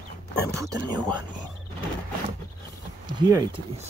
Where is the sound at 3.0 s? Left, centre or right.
Centre.